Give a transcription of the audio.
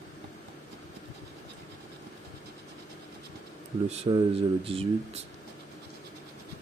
Le 16 et le 18.